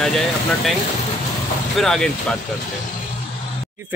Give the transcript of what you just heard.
आ जाए अपना टैंक, फिर आगे बात करते हैं।